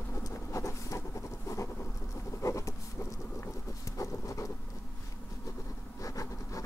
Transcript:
(no speech)